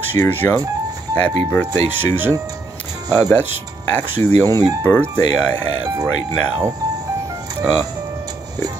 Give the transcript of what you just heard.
Years young. Happy birthday, Susan. That's actually the only birthday I have right now.